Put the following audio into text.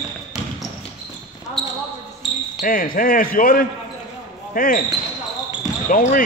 Hands, hands, Jordan. Hands. Don't reach.